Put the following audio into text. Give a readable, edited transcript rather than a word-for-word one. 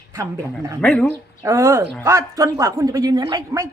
ทำแบบนั้น ไม่รู้ เออ ก็จนกว่าคุณจะไปยืนยันไม่